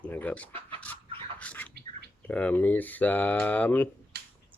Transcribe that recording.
นะครับ ก็มี3